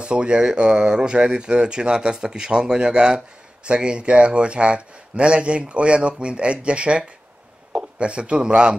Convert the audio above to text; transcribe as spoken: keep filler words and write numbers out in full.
Szó, ugye a Rózsa Edit csinálta ezt a kis hanganyagát, szegényke, hogy hát ne legyünk olyanok, mint egyesek. Persze tudom, rám.